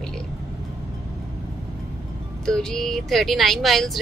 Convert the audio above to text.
मिले। तो जी 39 माइल्स।